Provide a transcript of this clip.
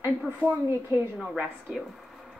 And perform the occasional rescue.